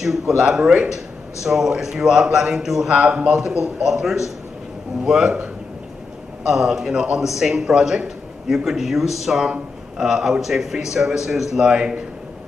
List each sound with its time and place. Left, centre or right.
0.4 s a man's voice: centre
2.9 s a man's voice: right
3.6 s a man's voice: centre
6.5 s a man's voice: centre